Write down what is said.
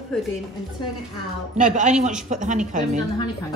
Pudding and turn it out. No, but only once you put the honeycomb in. The honeycomb.